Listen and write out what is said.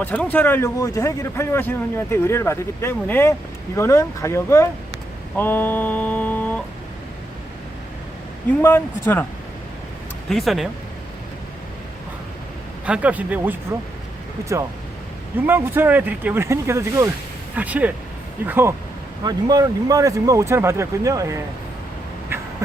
자동차를 하려고 이제 헬기를 팔려고 하시는 손님한테 의뢰를 받았기 때문에 이거는 가격을 69,000원. 되게 싸네요. 반값인데 50%? 그쵸? 69,000원에 드릴게요. 우리 회원님께서 지금 사실 이거 한 6만원, 6만원에서 65,000원 받으렸거든요. 예.